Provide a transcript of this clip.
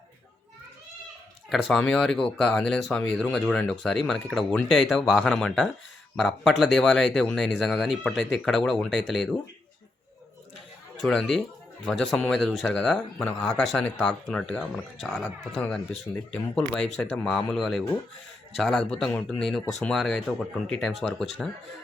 ఇక్కడ స్వామివారికి ఒక ఆంజనేయ స్వామి ఎదురుగా చూడండి ఒకసారి. మనకి ఇక్కడ ఒంటె అయితే వాహనం అంట. మరి అప్పట్లో దేవాలయం అయితే ఉన్నాయి నిజంగా, కానీ ఇప్పట్లయితే ఇక్కడ కూడా ఒంటె అయితే లేదు. చూడండి, ధ్వజస్తంభం అయితే చూశారు కదా, మనం ఆకాశాన్ని తాకుతున్నట్టుగా మనకు చాలా అద్భుతంగా కనిపిస్తుంది. టెంపుల్ వైబ్స్ అయితే మామూలుగా లేవు, చాలా అద్భుతంగా ఉంటుంది. నేను ఒక సుమారుగా అయితే ఒక 20 టైమ్స్ వరకు వచ్చిన.